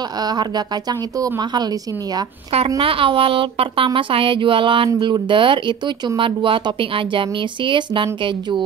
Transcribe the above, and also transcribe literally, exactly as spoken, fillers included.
E, harga kacang itu mahal di sini ya. Karena awal pertama saya jualan bluder itu cuma dua topping aja, misis dan keju.